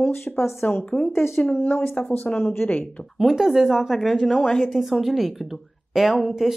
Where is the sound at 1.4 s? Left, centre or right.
Left.